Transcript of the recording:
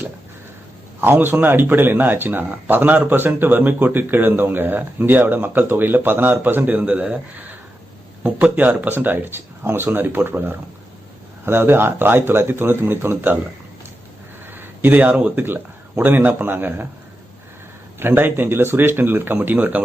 அவங்க சொன்ன அடிப்படையில் என்ன ஆச்சுன்னா, 16% வறுமை கோட்டுக்கு கீழே இருந்தவங்க இந்தியாவோட மக்கள் தொகையில் 16% இருந்ததை 36% ஆயிடுச்சு அவங்க சொன்ன ரிப்போர்ட் பிரகாரம். அதாவது 1993 96. இதை யாரும் ஒத்துக்கல. உடனே என்ன பண்ணாங்க, 2005 சுரேஷ் டெண்டுல்கர் கமிட்டின்னு ஒரு